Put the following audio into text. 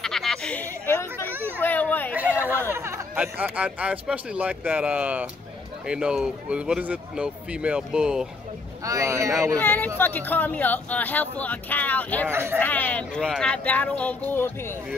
It was three people in one. Yeah, it was. I especially like that, ain't no, what is it? No female bull. Oh, yeah. That was, Man, they fucking call me a heifer, a cow every time I battle on Bullpen.